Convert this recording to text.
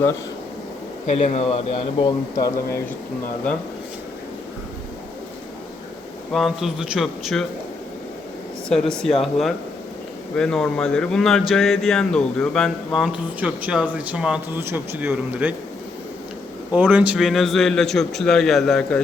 Helenalar yani bol miktarda mevcut bunlardan. Vantuzlu çöpçü, sarı siyahlar ve normalleri. Bunlar Caya diyen de oluyor. Ben vantuzlu çöpçü yazdığı için vantuzlu çöpçü diyorum direkt. Orange Venezuela çöpçüler geldi arkadaşlar.